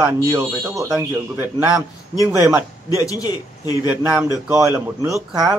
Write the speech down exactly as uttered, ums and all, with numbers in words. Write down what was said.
Bàn nhiều về tốc độ tăng trưởng của Việt Nam, nhưng về mặt địa chính trị thì Việt Nam được coi là một nước khá.